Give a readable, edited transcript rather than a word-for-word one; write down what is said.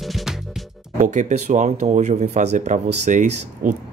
Ok, pessoal, então hoje eu vim fazer para vocês o